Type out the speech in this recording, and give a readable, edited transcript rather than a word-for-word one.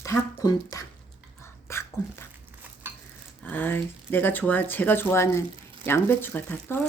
닭곰탕. 닭곰탕. 아, 제가 좋아하는 양배추가 다 떨어.